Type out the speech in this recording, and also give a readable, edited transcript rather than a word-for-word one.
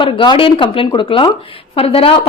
Guardian complaint கொடுக்கலாம். ஃபர்தராக.